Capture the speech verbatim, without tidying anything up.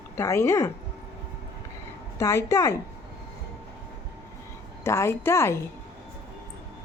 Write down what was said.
তাই না? তাই তাই তাই তাই।